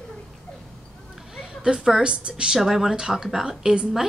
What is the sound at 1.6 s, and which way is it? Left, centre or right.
A woman's voice, centre.